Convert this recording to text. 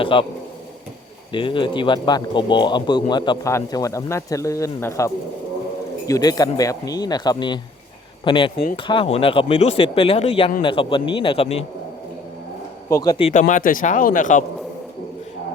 นะครับ เด้อที่วัดบ้านเขาบออำเภอหัวตะพานจังหวัดอำนาจเจริญนะครับ อยู่ด้วยกันแบบนี้นะครับนี่ แผนกหุงข้าวนะครับ ไม่รู้เสร็จไปแล้วหรือยังนะครับ วันนี้นะครับนี่ ปกติตมาจะเช้านะครับ